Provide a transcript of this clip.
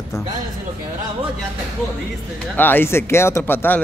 Gallo, si lo quebrás vos, ya te jodiste, ya. Ah, ahí se queda otra patada.